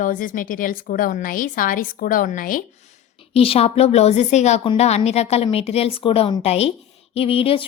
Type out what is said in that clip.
Blouses materials కూడా ఉన్నాయి, సారీస్ కూడా ఉన్నాయి. ఈ షాప్లో బ్లౌజెసే కాకుండా అన్ని రకాల మెటీరియల్స్ కూడా ఉంటాయి. ఈ వీడియో.